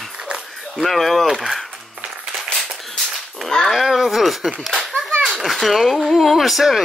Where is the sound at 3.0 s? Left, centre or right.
Centre.